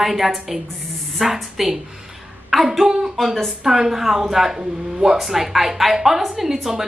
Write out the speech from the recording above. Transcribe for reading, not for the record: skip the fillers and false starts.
That exact thing. I don't understand how that works. Like, I honestly need somebody.